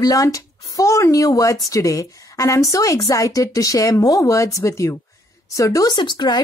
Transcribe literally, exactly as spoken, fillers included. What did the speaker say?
Learnt four new words today and I'm so excited to share more words with you. So do subscribe.